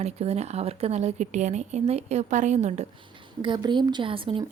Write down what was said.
കാണിക്കുന്നതിന് അവർക്ക് നല്ലത് കിട്ടിയേനെ എന്ന് പറയുന്നുണ്ട്. ഗബ്രിയും ജാസ്മിനും.